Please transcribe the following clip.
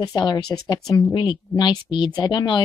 The Cellars has got some really nice beads. I don't know